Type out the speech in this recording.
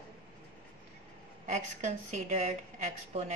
X considered exponent.